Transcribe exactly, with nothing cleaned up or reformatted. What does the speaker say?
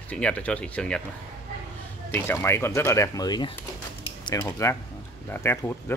Chữ Nhật là cho thị trường Nhật mà. Tình trạng máy còn rất là đẹp mới nhé. Nên hộp rác đã test hút rất.